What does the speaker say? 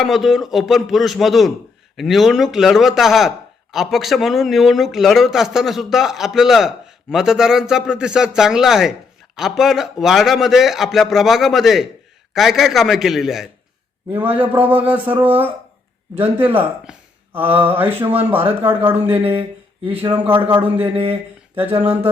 मधून ओपन पुरुषमधून निवडणूक लढवत आहात. अपक्ष म्हणून निवडणूक लढवत असताना सुद्धा आपल्याला मतदारांचा प्रतिसाद चांगला आहे. आपण वार्डामध्ये, आपल्या प्रभागामध्ये काय काय कामे केलेली आहेत? मी माझ्या प्रभागात सर्व जनतेला आयुष्यमान भारत कार्ड काढून देणे, ई श्रम कार्ड काढून देणे, त्याच्यानंतर.